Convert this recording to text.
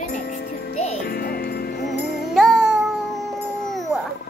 The next 2 days. No!